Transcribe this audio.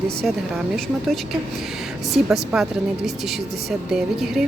50 грамів шматочки. Сібас патрений 269 гривень.